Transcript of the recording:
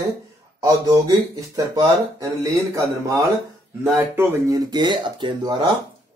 औद्योगिक स्तर पर एनिलीन का निर्माण नाइट्रोबेंजीन के अपचयन द्वारा।